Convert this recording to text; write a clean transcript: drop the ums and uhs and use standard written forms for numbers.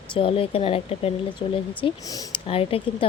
চলো এখানে আর একটা প্যান্ডেলে চলে এসেছি। আর এটা কিন্তু।